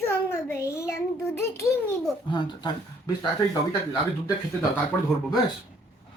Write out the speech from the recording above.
হবে, এই আমি দুধে কি নিব। হ্যাঁ, তাই বেশ, তাড়াতাড়ি ডগিটা আগে দুধটা খেতে দাও, তারপরে ধরবো। বেশ।